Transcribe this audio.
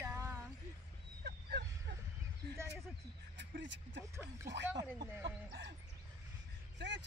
긴장해서 둘이 진짜 긴장을 했네. 세게.